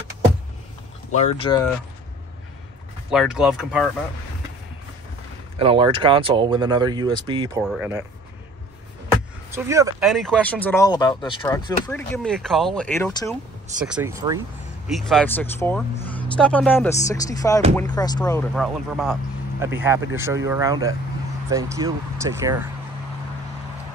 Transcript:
Large glove compartment and a large console with another USB port in it. So if you have any questions at all about this truck, feel free to give me a call at 802-683-8564. Stop on down to 65 Windcrest Road in Rutland, Vermont. I'd be happy to show you around it. Thank you. Take care.